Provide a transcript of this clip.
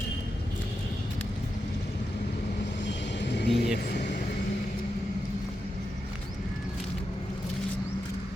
BF.